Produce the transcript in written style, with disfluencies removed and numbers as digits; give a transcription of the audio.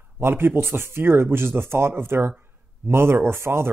A lot of people, it's the fear, which is the thought of their mother or father.